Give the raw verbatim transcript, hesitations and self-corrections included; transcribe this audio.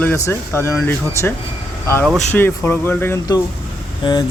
গেছে, তার জন্য লিক হচ্ছে। আর অবশ্যই ফ্লো কয়েলটা কিন্তু।